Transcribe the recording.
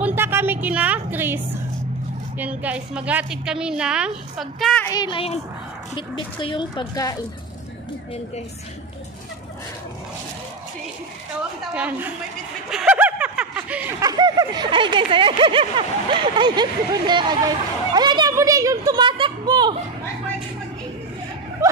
Punta kami kina Chris. Yan guys, maghatid kami ng pagkain. Ayan, bit-bit ko yung pagkain. Ayan guys. Tawang-tawa ko may bit-bit. Ay guys, ayan. Ayan muna guys. Ayan na muna yung tumatakbo.